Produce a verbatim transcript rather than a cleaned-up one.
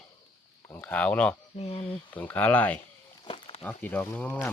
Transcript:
เผิงขาวเนาะ แม่น เผิงขาลายเอากี่ดอกนึงงาม